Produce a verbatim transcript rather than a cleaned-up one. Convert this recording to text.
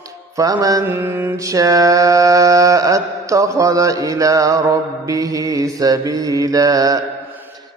فمن شاء اتخذ إلى ربه سبيلا.